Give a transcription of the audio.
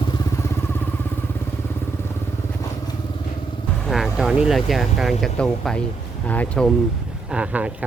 ตอนนี้เราจะกำลังจะตรงไป ชมหาด